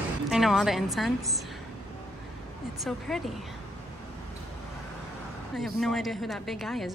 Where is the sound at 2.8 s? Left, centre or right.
Centre.